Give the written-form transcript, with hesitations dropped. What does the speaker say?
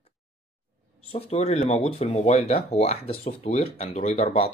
ال software اللي موجود في الموبايل ده هو أحدث software اندرويد.